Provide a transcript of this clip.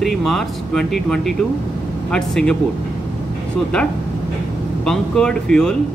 March 2022 at Singapore. So that bunkered fuel